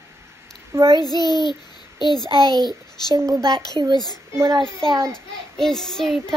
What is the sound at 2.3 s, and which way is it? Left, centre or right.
Speech, right.